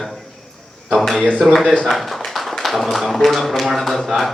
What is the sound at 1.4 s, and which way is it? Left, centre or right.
Speech, centre.